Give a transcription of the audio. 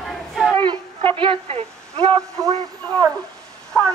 Tej kobiety, miotły w dłoń.